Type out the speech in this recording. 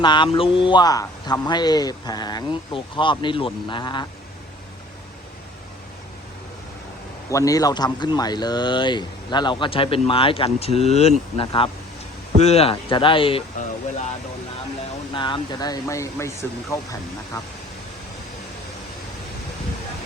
น้ำรั่วทำให้แผงตัวครอบนี่หล่นนะฮะ วันนี้เราทำขึ้นใหม่เลย แล้วเราก็ใช้เป็นไม้กันชื้นนะครับ เพื่อจะได้เวลาโดนน้ำแล้วน้ำจะได้ไม่ซึมเข้าแผ่นนะครับ